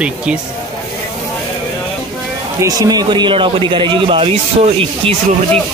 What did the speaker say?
21। देशी में एक और ये लॉट आपको दिखा रहे हैं जी कि 2221 रुपये प्रति।